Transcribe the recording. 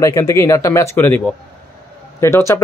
এখান থেকে ইনারটা ম্যাচ করে দিব। এটা হচ্ছে আপনার।